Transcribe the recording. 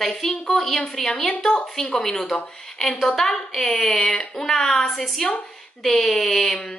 Y enfriamiento 5 minutos. En total, una sesión de